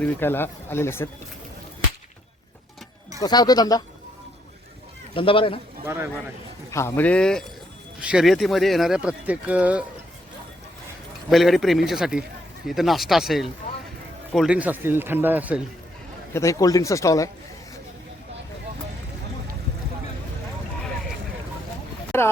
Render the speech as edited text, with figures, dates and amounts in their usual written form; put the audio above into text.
विकायला आलेले असतात. कसा होतो धंदा? धंदा बरा आहे ना? बरं आहे, बरं आहे. हां, म्हणजे शर्यतीमध्ये येणाऱ्या प्रत्येक बैलगाडी प्रेमींच्यासाठी इथं नाश्ता असेल, कोल्ड्रिंक्स असतील, थंड असेल. हे आता हे कोल्ड्रिंक्सचा स्टॉल आहे.